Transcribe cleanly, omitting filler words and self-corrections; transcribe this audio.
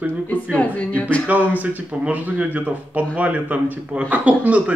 Не купил. И прикалываемся, типа, может, у него где-то в подвале там, типа, комната.